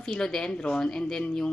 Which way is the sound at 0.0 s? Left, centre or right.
Centre.